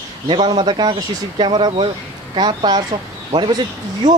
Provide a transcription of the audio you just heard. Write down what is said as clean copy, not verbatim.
नेपालमा त कहाँको सिसी क्यामेरा भयो, कहाँ तार छ भनेपछि यो।